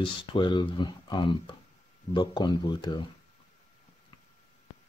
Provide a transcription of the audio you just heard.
This 12 amp buck converter.